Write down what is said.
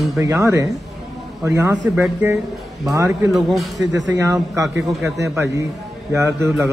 पे यहाँ रहे और यहाँ से बैठ के बाहर के लोगों से, जैसे यहाँ काके को कहते हैं भाजी यार तो लगा।